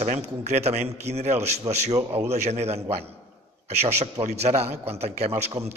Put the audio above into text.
Sabem concretament quina era la situació a 1 de gener d'enguany. Això s'actualitzarà quan tanquem els comptes.